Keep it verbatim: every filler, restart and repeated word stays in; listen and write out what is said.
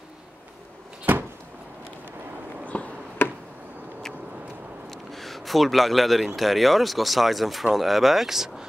Full black leather interior, it's got sides and front airbags.